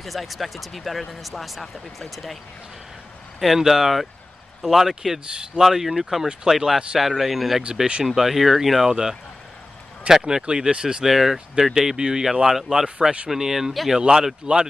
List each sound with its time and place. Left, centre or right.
0.0 s speech: centre
3.3 s speech: centre
7.6 s speech: right
8.1 s speech: centre
10.0 s speech: centre
10.4 s speech: right
11.1 s speech: centre